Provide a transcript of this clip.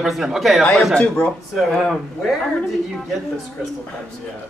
Person. Okay, I am too, bro. So, where did you get this crystal Pepsi at?